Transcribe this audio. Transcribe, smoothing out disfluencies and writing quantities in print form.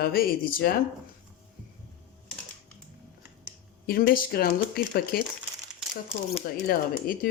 Edeceğim. 25 gramlık bir paket kakaomu da ilave ediyorum.